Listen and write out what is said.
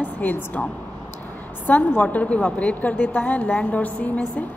Hailstorm. Sun water को evaporate कर देता है लैंड और सी में से।